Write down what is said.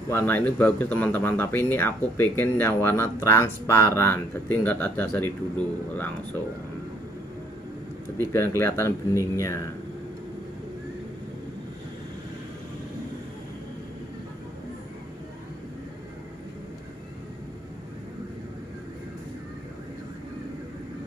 Warna ini bagus teman-teman, tapi ini aku pengen yang warna transparan, jadi nggak ada dasari dulu langsung, jadi biar kelihatan beningnya.